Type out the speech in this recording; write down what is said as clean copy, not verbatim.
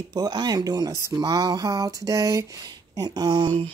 People, I am doing a small haul today, and